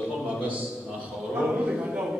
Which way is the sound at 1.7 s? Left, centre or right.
Right.